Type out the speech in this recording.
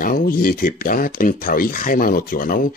የኢትዮጵያ ጥንታዊ ሃይማኖት የሆነው።